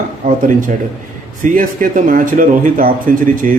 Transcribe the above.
అవతరించాడు. సిఎస్కేతో మ్యాచ్లో Rohit half century.